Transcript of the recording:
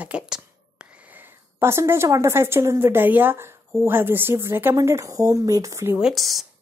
Percentage of under 5 children with diarrhea who have received recommended homemade fluids.